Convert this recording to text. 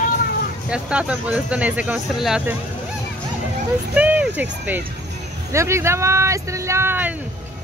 Зараз тато буде з Денисиком стріляти. Стивчик спить. Любчик, давай, стріляй!